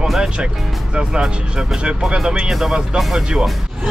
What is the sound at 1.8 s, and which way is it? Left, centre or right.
Speech, right.